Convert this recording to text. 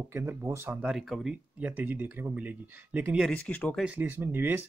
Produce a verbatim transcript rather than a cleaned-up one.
के अंदर बहुत शानदार रिकवरी या तेजी देखने को मिलेगी। लेकिन यह रिस्की स्टॉक है, इसलिए इसमें निवेश।